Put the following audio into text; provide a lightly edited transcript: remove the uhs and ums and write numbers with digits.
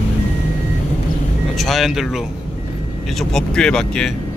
좌핸들로 이쪽 법규에 맞게.